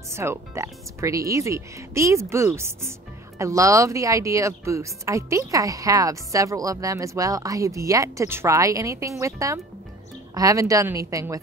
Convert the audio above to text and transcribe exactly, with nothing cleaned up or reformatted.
So that's pretty easy. These boosts, I love the idea of boosts. I think I have several of them as well. I have yet to try anything with them. I haven't done anything with